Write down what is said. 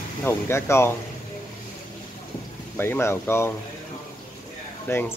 Thùng cá con, bảy màu con, đen.